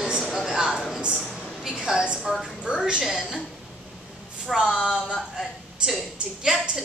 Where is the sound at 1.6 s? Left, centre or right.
Centre.